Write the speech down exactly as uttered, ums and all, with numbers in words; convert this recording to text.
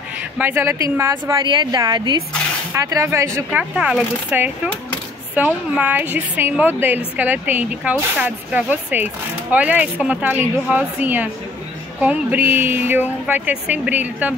Mas ela tem mais variedades através do catálogo, certo? São mais de cem modelos que ela tem de calçados pra vocês. Olha isso como tá lindo, rosinha com brilho. Vai ter sem brilho também.